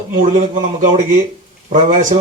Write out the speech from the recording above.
മൂഡിൽ നിൽക്കുമ്പോൾ നമുക്ക് അവിടേക്ക് പ്രവേശനം.